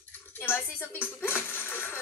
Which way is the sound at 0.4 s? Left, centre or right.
Left.